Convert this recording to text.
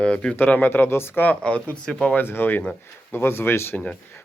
1,5 метра доска, а тут сипалась глина, ну, возвишення.